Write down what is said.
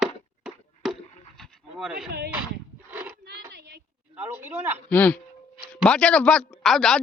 ચાલુ કર્યું ને? બાટે તો ભાત.